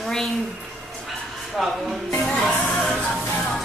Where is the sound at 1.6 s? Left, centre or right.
Centre.